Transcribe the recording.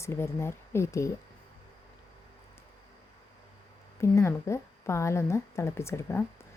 വരുന്നവരെ വെയിറ്റ് ചെയ്യുക. പിന്നെ നമുക്ക് പാലൊന്ന് തിളപ്പിച്ചെടുക്കണം.